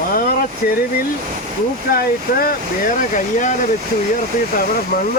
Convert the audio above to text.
പാറ ചെരുവിൽ തൂക്കായിട്ട് വേറെ കയ്യാലെ വെച്ച് ഉയർത്തിയിട്ട് അവിടെ മണ്ണ്.